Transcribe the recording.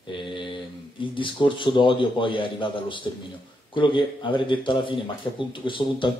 Il discorso d'odio poi è arrivato allo sterminio. Quello che avrei detto alla fine, ma che appunto a questo punto.